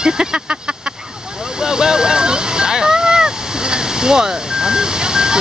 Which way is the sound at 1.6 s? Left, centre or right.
Right.